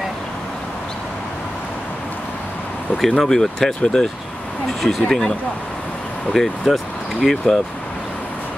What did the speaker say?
Okay, now we will test whether she's eating or not. Okay, just give a.